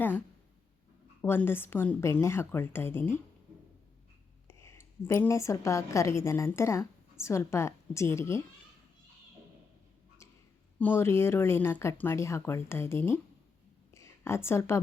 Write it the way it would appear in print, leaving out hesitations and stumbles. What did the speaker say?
1 spoon ಬೆಣ್ಣೆ ಹಾಕ್ಕೊಳ್ತಾ ಇದ್ದೀನಿ. ಬೆಣ್ಣೆ ಸ್ವಲ್ಪ ಕರಗಿದ ನಂತರ ಸ್ವಲ್ಪ ಜೀರಿಗೆ, 3 ಈರುಳ್ಳಿನ ಕಟ್ ಮಾಡಿ ಹಾಕ್ಕೊಳ್ತಾ ಇದ್ದೀನಿ. ಅದು ಸ್ವಲ್ಪ.